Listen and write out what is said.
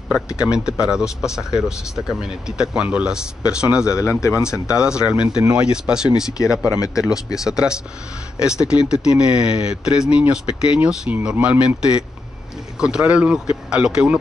Prácticamente para dos pasajeros esta camionetita. Cuando las personas de adelante van sentadas, realmente no hay espacio ni siquiera para meter los pies atrás. Este cliente tiene tres niños pequeños y normalmente, contrario a lo que uno